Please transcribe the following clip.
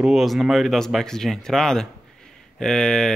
Coroas, na maioria das bikes de entrada,